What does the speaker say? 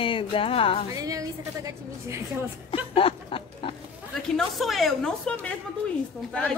Linda. Olha minha Insta que eu tô gatinha. Aquelas. Isso aqui não sou eu, não sou a mesma do Winston, tá?